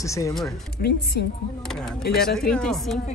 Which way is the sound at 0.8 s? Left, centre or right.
Left.